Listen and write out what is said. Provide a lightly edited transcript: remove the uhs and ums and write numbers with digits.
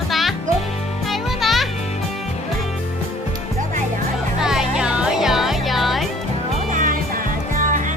Ta hay quá ta. Giỏi giỏi giỏi giỏi.